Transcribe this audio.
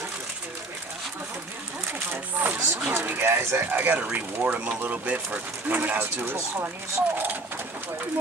Excuse me, guys. I got to reward them a little bit for coming out to us.